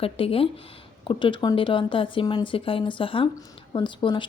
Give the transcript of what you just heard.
ಕಟ್ಟಿಗೆ ಕುಟ್ಟಿಟ್ಕೊಂಡಿರೋವಂಥ ಹಸಿಮೆಣ್ಸಿಕಾಯಿನೂ ಸಹ ಒಂದು ಸ್ಪೂನಷ್ಟು.